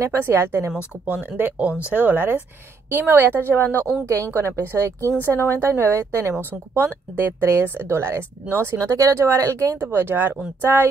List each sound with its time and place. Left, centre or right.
0.1 s speech: right
1.0 s speech: centre; by 9.8 s right
9.8 s speech: right